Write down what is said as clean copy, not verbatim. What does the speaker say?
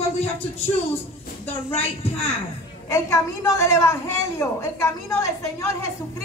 Why we have to choose the right path. El camino del Evangelio, el camino del Señor Jesucristo.